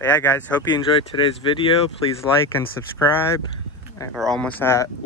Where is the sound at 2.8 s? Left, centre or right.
Centre.